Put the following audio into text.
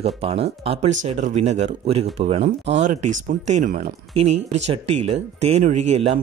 കപ്പാണ്. Apple cider vinegar 1 cup വേണം. 6 teaspoon തേനും വേണം. ഇനി ഒരു ചട്ടിയിൽ തേനൊഴികെ എല്ലാം